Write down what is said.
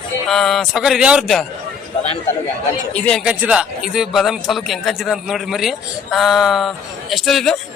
ಸಾವ್ಕಾರ, ಇದು ಯಾವ್ರದ್ದು? ಇದು ಎಂಕಂಚದ. ಇದು ಬಾದಾಮಿ ತಾಲೂಕು ಎಂಕಂಚದ ಅಂತ ನೋಡ್ರಿ ಮರಿ. ಎಷ್ಟದ ಇದು?